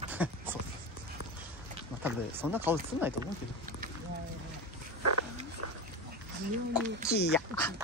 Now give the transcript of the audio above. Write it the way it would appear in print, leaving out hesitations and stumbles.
そうそうそう。まあ多分そんな顔映んないと思うけど。キーや。